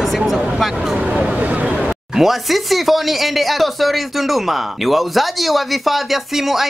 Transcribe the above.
Sehemu za kupaki. Mwasisi Phone and Accessories Tunduma ni wauzaji wa vifaa vya simu.